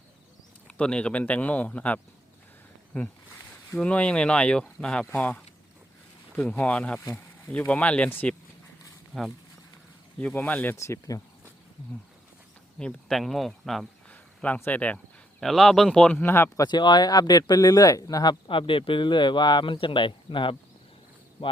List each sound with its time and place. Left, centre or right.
0.8 s speech: centre
6.6 s speech: centre
7.0 s insect: left
7.7 s speech: centre
9.1 s speech: centre
10.2 s speech: centre
10.8 s speech: left
12.8 s speech: centre
14.1 s a sound: centre
15.4 s speech: centre
16.1 s speech: left
16.6 s speech: left